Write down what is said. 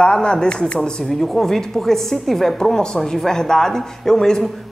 Tá na descrição desse vídeo o convite, porque se tiver promoções de verdade, eu mesmo